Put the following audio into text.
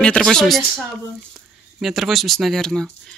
Метр 80. 1 метр 80, наверное.